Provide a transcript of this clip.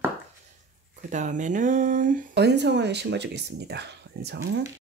그 다음에는 언성을 심어주겠습니다. 언성.